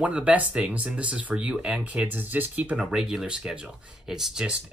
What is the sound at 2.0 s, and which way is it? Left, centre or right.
Speech, right.